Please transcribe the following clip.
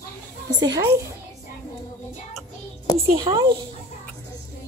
You say hi? You say hi?